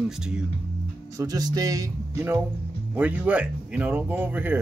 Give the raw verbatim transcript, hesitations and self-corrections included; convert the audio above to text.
To you. So just stay, you know, where you at. You know, don't go over here.